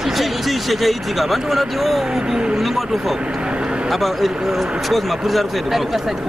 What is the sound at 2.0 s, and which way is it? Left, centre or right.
Speech, centre.